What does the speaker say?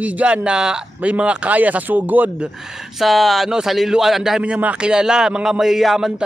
Na may mga kaya sa Sugod, sa ano, sa Liloan, ang dami niyang mga kilala, mga mayayaman.